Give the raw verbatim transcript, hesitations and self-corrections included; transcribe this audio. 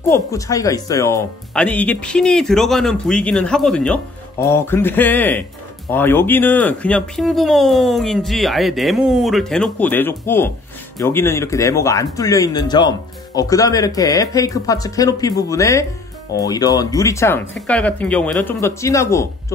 없고 차이가 있어요. 아니, 이게 핀이 들어가는 부위기는 하거든요. 어, 근데 아, 여기는 그냥 핀 구멍인지 아예 네모를 대놓고 내줬고, 여기는 이렇게 네모가 안 뚫려 있는 점, 어, 그 다음에 이렇게 페이크 파츠 캐노피 부분에 어, 이런 유리창 색깔 같은 경우에는 좀 더 진하고 좀